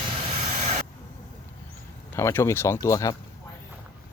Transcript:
พามาชมอีก 2 ตัวครับ